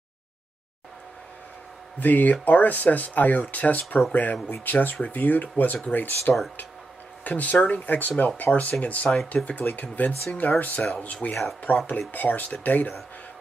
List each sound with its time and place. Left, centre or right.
2.0 s speech: left
8.5 s speech: left
8.8 s speech: left